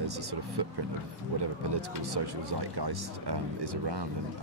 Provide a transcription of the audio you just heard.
There's a sort of footprint of whatever political, social zeitgeist is around, and